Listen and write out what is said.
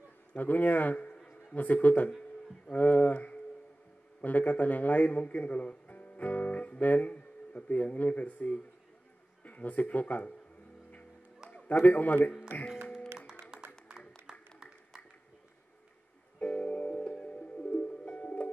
Lagunya musik hutan. Pendekatan yang lain mungkin kalau band, tapi yang ini versi musik vokal. Tabe' Om Abe.